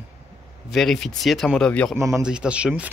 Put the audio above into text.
verifiziert haben oder wie auch immer man sich das schimpft.